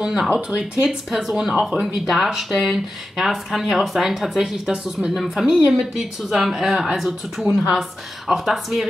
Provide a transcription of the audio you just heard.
Eine Autoritätsperson auch irgendwie darstellen. Ja, es kann hier auch sein tatsächlich, dass du es mit einem Familienmitglied zusammen, also zu tun hast. Auch das wäre